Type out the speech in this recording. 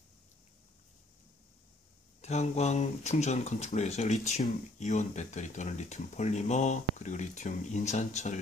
태양광 충전 컨트롤러에서 리튬 이온 배터리 또는 리튬 폴리머 그리고 리튬 인산철.